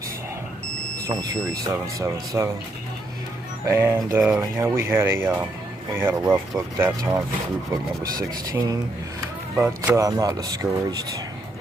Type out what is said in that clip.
Storm's Fury 777, and yeah, we had a rough book that time for group book number 16, but I'm not discouraged.